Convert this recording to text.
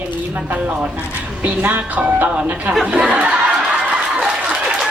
อย่างนี้มาตลอดนะ ปีหน้าขอต่อนะคะ